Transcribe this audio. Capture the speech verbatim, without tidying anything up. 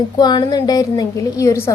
നിൽക്കുകയാണെന്നുണ്ടായിരുന്നെങ്കിൽ ഈ ഒരു.